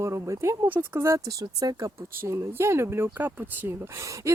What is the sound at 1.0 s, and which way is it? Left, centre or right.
Speech, right.